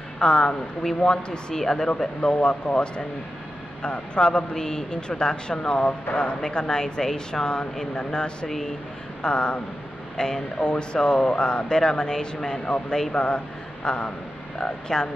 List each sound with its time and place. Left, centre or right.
0.2 s speech: left
2.3 s speech: left
5.2 s speech: left
6.4 s speech: left
8.5 s speech: centre
9.2 s speech: left